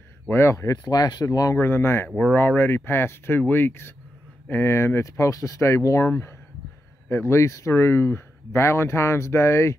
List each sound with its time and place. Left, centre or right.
0.3 s speech: left
1.6 s speech: left
2.0 s speech: centre
2.3 s speech: left